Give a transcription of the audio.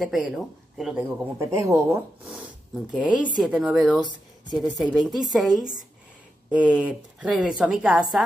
Pelo, que lo tengo como Pepe Jobo. Ok, 792-7626. Regreso a mi casa.